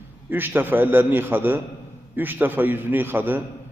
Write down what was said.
Üç defa ellerini yıkadı, üç defa yüzünü yıkadı.